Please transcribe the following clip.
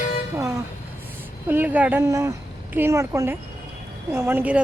Full ಗಾರ್ಡನ್ನ clean ಮಾಡಿಕೊಂಡೆ. ಒಣಗಿರೋದು.